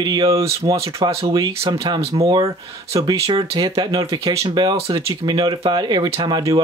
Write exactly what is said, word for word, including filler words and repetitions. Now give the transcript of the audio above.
Videos once or twice a week, sometimes more. So be sure to hit that notification bell so that you can be notified every time I do.